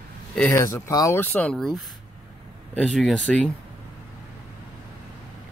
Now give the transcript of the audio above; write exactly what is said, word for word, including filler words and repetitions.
It has a power sunroof, as you can see.